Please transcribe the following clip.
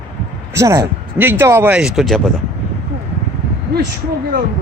그렇잖아요. 이제 이따 와봐야지 또 제보다. 왜 10억이라는 거야?